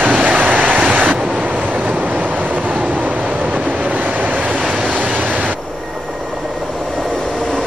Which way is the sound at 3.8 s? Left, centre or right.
Right.